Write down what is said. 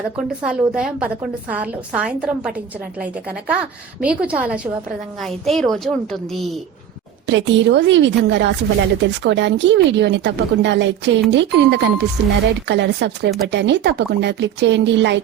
11 సార్లు ఉదయం, 11 సార్లు సాయంత్రం పఠించినట్లయితే కనుక మీకు చాలా శుభప్రదంగా అయితే ఈ రోజు ఉంటుంది. ప్రతిరోజు ఈ విధంగా రాశి ఫలాలు తెలుసుకోవడానికి వీడియోని తప్పకుండా లైక్ చేయండి. క్రింద కనిపిస్తున్న red colour subscribe బటన్ని తప్పకుండా క్లిక్ చేయండి. లైక్.